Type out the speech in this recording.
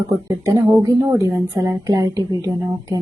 ಕೊಟ್ಟಿರ್ತೇನೆ, ಹೋಗಿ ನೋಡಿ ಒಂದ್ಸಲ ಕ್ಲಾರಿಟಿ ವಿಡಿಯೋನ, ಓಕೆ.